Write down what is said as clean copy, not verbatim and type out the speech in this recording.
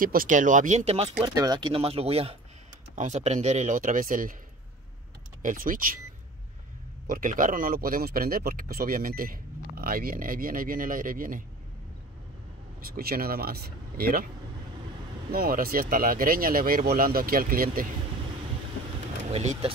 Sí, pues que lo aviente más fuerte, ¿verdad? Aquí nomás lo voy a... Vamos a prender otra vez el switch. Porque el carro no lo podemos prender porque pues obviamente ahí viene, ahí viene, ahí viene el aire, ahí viene. Escuchen nada más. Mira. No, ahora sí hasta la greña le va a ir volando aquí al cliente. Abuelita.